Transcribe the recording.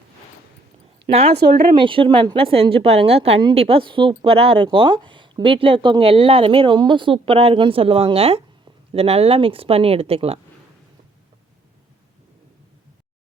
நான் சொல்கிற மெஷர்மெண்ட்டில் செஞ்சு பாருங்கள், கண்டிப்பாக சூப்பராக இருக்கும். வீட்டில் இருக்கவங்க எல்லாருமே ரொம்ப சூப்பராக இருக்கும்னு சொல்லுவாங்க. இதை நல்லா மிக்ஸ் பண்ணி எடுத்துக்கலாம்.